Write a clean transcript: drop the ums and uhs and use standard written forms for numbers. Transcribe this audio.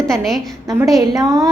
തന്നെ നമ്മുടെ എല്ലാ